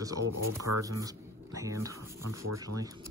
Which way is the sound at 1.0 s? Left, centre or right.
Centre.